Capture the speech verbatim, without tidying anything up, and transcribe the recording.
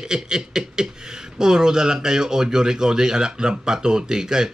Puro na lang kayo audio recording, anak ng patuti kayo.